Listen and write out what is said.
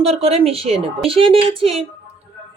সুন্দর করে মিশিয়ে নেব। মিশিয়ে নিয়েছি।